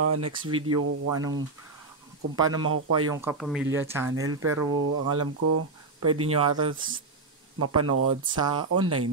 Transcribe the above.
Next video ko kung paano makukuha yung Kapamilya Channel. Pero ang alam ko, pwede nyo ata mapanood sa online.